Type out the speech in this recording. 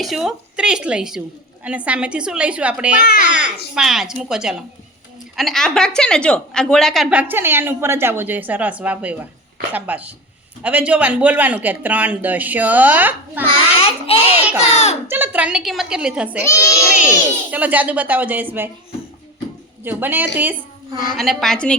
લઈશું? 30 લઈશું. અને સામેથી શું લઈશું આપણે? 5. મૂકો, ચલો. અને આ ભાગ છે ને, જો આ ગોળાકાર ભાગ છે ને, એની ઉપર જ આવવો જોઈએ. સરસ, વાહ ભાઈ વાહ, શાબાશ. હવે જોવાનું, બોલવાનું કે 3 દશક 1. ચલો, 3ની કિંમત કેટલી થશે? 30. ચલો, જાદુ બતાવો જયેશભાઈ. જો, બને 30. અને 5ની.